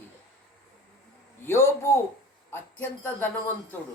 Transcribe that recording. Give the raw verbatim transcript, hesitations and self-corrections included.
యోబు అత్యంత ధనవంతుడు.